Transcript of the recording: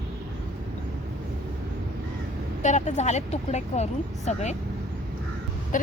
तर आता झाले तुकडे करून सगळे. तर.